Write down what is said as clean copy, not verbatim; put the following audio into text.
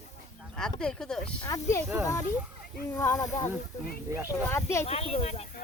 আর দেখো দোষ। আর দিয়ে খুদারি। আর দিয়ে খুদো।